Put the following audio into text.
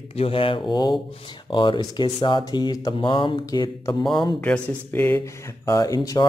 जो है वो, और इसके साथ ही तमाम के तमाम ड्रेसेस पे इन शॉर्ट।